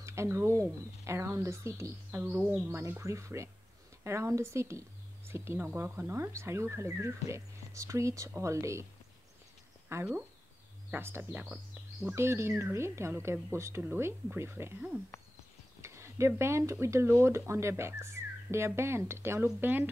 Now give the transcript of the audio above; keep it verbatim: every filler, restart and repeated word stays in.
And roam around the city, আৰু Rome মানে ঘূৰি ফুৰে, around the city, city নগৰখনৰ চাৰিওফালে ঘূৰি ফুৰে, streets all day, আৰু ৰাস্তাবিলাকত গোটেই দিন ধৰি তেওঁলোকে বস্তু লৈ ঘূৰি ফুৰে। হা, They are bent with the load on their backs. They are bent, তেওঁলোক বেণ্ট।